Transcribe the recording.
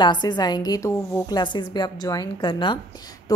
Classes आएंगी तो वो क्लासेस भी आप ज्वाइन करना। तो।